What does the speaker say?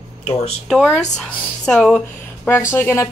Doors. So we're actually going to